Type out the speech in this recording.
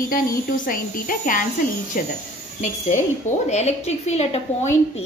Theta and E2 sin theta cancel each other. Next, இப்போ the electric field at a point P.